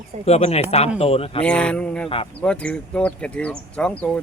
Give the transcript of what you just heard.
เพื่อเป็นให้สามโตนะครับ แม่นครับ ครับ บ่ถือโตดก็ถือสองโต